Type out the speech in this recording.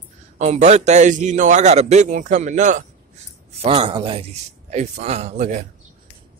On birthdays, you know I got a big one coming up. Fine, ladies. They fine. Look at them.